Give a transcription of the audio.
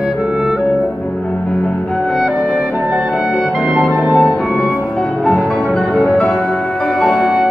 (no speech)